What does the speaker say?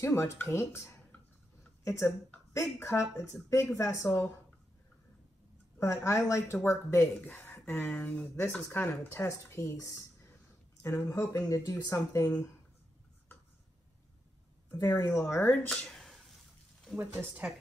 Too much paint. It's a big cup, it's a big vessel, but I like to work big, and this is kind of a test piece, and I'm hoping to do something very large with this technique.